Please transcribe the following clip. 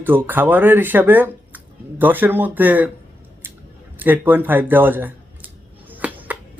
তো খাবারের হিসাবে 10-এর মধ্যে 8.5 দেওয়া যায়।